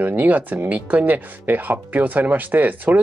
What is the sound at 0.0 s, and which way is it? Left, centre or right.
Speech, right.